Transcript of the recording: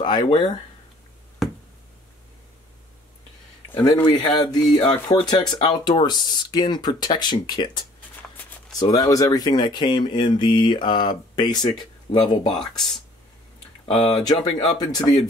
Eyewear. And then we had the Cortech Outdoor Skin Protection Kit. So that was everything that came in the basic level box. Jumping up into the